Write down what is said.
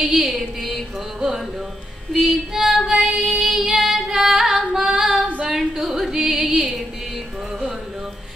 ఇదిగోలో Vinavayya Rama బంటురి ఇదిగోలో.